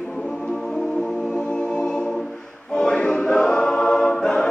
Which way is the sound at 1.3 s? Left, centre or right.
Centre.